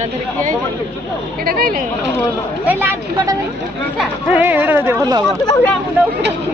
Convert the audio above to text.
ଏଇଟା କହିଲେ। ଏଇଟା ଭଲ ହବ।